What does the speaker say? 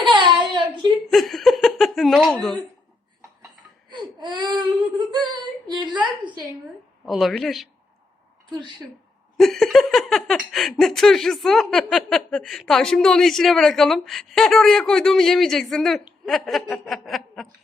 Yok. Ne oldu? Yenilen bir şey mi? Olabilir. Turşu. Ne turşusu? Tamam, şimdi onu içine bırakalım. Her oraya koyduğumu yemeyeceksin, değil mi?